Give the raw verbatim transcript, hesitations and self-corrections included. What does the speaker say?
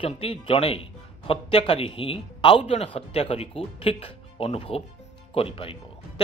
ଜଣେ ହତ୍ୟାକାରୀ ହିଁ ଆଉ ଜଣେ ହତ୍ୟାକାରୀକୁ ଠିକ୍ ଅନୁଭବ କରିପାରିବ।